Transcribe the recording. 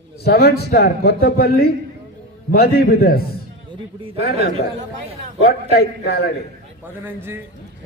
7 star Kothapalli Mathi brothers. Kottai colony. 15.